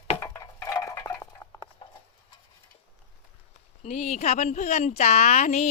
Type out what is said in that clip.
นี่ค่ะเพื่อนๆจ๋านี่